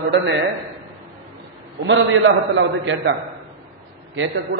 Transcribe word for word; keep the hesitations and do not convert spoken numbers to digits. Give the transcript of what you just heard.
உடனே உமர் ரலியல்லாஹு தஆலா வந்து கேட்டாங்க. கேட்கக்கூட.